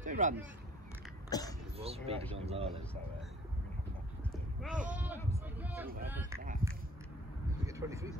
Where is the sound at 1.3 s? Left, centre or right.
Centre.